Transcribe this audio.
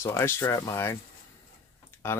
So I strap mine on